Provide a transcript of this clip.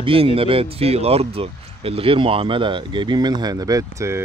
جايبين نبات في الأرض الغير معاملة، جايبين منها نبات.